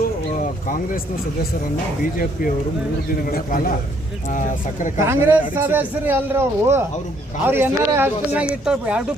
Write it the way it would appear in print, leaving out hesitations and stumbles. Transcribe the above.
ಕಾಂಗ್ರೆಸ್ನ ಸದಸ್ಯರನ್ನ ಬಿಜೆಪಿಯವರು 3 ದಿನಗಳ ಕಾಲ ಸಕ್ಕರೆ ಕಾಂಗ್ರೆಸ್ ಸದಸ್ಯರು ಅಲ್ರಿ ಅವರು. ಅವ್ರು NRI ಹಾಸ್ಟೆಲ್ನಾಗ ಇಟ್ಟು ಎರಡು.